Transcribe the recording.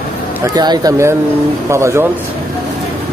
Aquí hay también Papa John's.